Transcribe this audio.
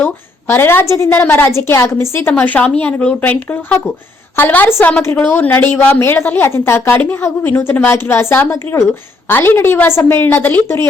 ಹೊರರಾಜ್ಯದಿಂದ ನಮ್ಮ ರಾಜ್ಯಕ್ಕೆ ಆಗಮಿಸಿ ತಮ್ಮ ಶಾಮಿಯಾನಗಳು, ಟೆಂಟ್ಗಳು ಹಾಗೂ ಹಲವಾರು ಸಾಮಗ್ರಿಗಳು ನಡೆಯುವ ಮೇಳದಲ್ಲಿ ಅತ್ಯಂತ ಕಡಿಮೆ ಹಾಗೂ ವಿನೂತನವಾಗಿರುವ ಸಾಮಗ್ರಿಗಳು ಅಲ್ಲಿ ನಡೆಯುವ ಸಮ್ಮೇಳನದಲ್ಲಿ ದೊರೆಯ.